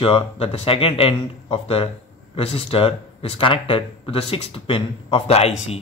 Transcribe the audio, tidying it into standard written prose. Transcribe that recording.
Sure that the second end of the resistor is connected to the sixth pin of the IC.